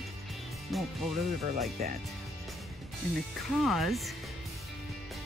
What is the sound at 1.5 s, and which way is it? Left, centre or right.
Speech, right.